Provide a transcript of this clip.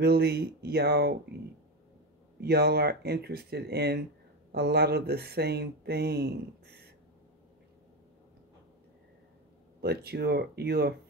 Really, y'all are interested in a lot of the same things, but you're